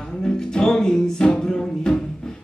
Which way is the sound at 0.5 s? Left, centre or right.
Centre.